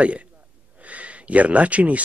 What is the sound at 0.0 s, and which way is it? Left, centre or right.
Speech, right.